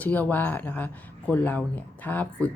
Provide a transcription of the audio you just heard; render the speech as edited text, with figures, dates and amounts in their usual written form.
ชื่อว่านะคะคนเราเนี่ยถ้าฝึก